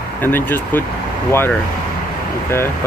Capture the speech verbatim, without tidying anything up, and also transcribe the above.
And then just put water, okay?